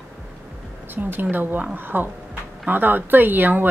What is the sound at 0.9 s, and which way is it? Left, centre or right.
Speech, right.